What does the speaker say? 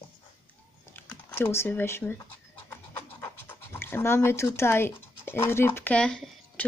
Tyłu sobie weźmy. Mamy tutaj rybkę.